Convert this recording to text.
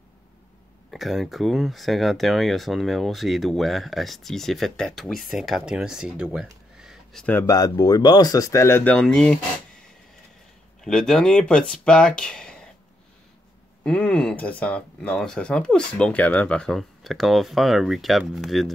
Quand même cool. 51, il a son numéro sur les doigts. Asti, il s'est fait tatouer 51 ses doigts. C'est un bad boy. Bon, ça c'était le dernier. Le dernier petit pack. Ça sent. Non, ça sent pas aussi bon qu'avant par contre. Fait qu'on va faire un recap vite.